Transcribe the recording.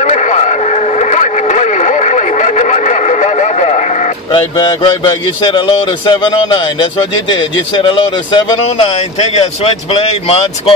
Fine. Switchblade, Wolf Lake, back to my company. Bye, bye, bye. Right back, right back. You said hello to 709. That's what you did. You said hello to 709. Take your Switchblade Mod Squad.